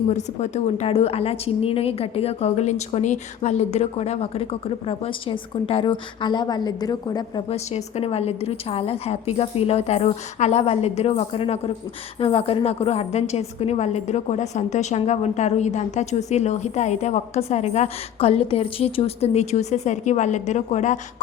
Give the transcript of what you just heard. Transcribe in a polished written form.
మురిసిపోతూ ఉంటాడు. అలా చిన్నిని గట్టిగా కౌగిలించుకొని వాళ్ళిద్దరూ కూడా ఒకరికొకరు ప్రపోజ్ చేసుకుంటారు. అలా వాళ్ళిద్దరూ కూడా ప్రపోజ్ చేసుకుని వాళ్ళిద్దరూ చాలా హ్యాపీగా ఫీల్ అవుతారు. అలా వాళ్ళిద్దరూ ఒకరినొకరు అర్థం చేసుకుని వాళ్ళిద్దరూ కూడా సంతోషంగా ఉంటారు. ఇదంతా చూసి లోహిత అయితే ఒక్కసారిగా కళ్ళు తెరిచి చూస్తుంది. చూసేసరికి వాళ్ళిద్దరూ కూడా.